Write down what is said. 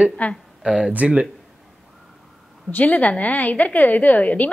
ஜில்லு. ஜில்லு தானே? இதற்கு இது.